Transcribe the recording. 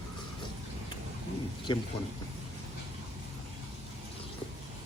เข้มข้น